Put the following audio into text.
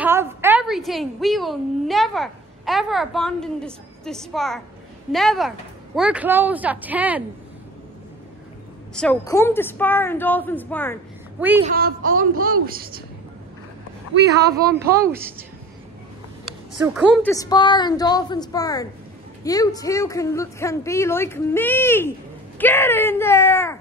Have everything. We will never, ever abandon this Spar. Never. We're closed at 10. So come to Spar in Dolphin's Barn. We have on post. We have on post. So come to Spar in Dolphin's Barn. You too can be like me. Get in there.